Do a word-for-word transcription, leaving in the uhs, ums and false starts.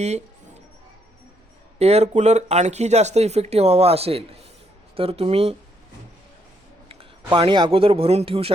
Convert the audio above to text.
Air cooler आणखी जास्त effective हवा असेल तर तुम्ही पाणी अगोदर भरून ठेवू शकता.